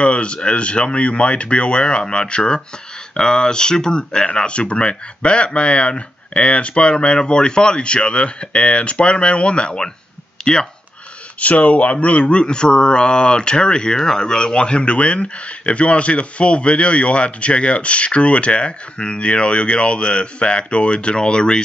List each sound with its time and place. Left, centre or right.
0.0 s speech: left
11.3 s speech: left